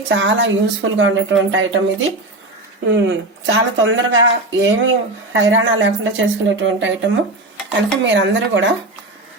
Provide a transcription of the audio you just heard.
చాలా యూస్ఫుల్గా ఉండేటువంటి ఐటమ్ ఇది. చాలా తొందరగా ఏమీ హైరాణ లేకుండా చేసుకునేటువంటి ఐటమ్ కనుక మీరందరూ కూడా.